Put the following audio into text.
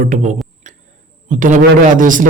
പോകും. മുത്തുനബിയുടെ ഹദീസിൽ.